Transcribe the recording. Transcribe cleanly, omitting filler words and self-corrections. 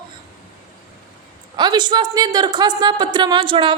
અવિશ્વાસની દરખાસ્તના પત્રમાં જણાવ્યું.